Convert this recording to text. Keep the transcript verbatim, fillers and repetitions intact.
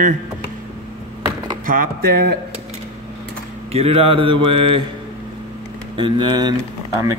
Pop that, get it out of the way, and then I'm